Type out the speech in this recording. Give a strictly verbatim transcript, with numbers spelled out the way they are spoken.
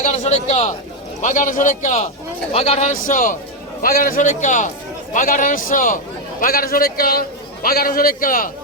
আঠারোশো রেখা, বাঘ আঠারোশো রেখা, বাঘ আঠারোশো, বাঘ আঠারোশো রেখা, বাঘ আঠারোশো, বাঘ আঠারোশো রেখা, বাঘ আঠারোশো রেখা।